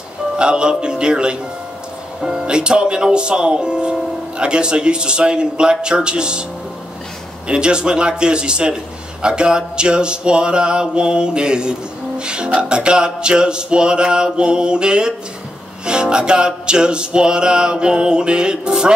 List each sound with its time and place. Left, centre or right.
0.4 s speech: right
2.4 s speech: right
7.4 s speech: right
12.2 s music: right
12.5 s speech: right